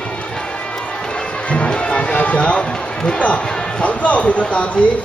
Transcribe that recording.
来打下球，轮到常兆平的打击。